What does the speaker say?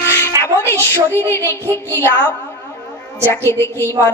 এমনই শরীরে রেখে কি লাভ, যাকে দেখে।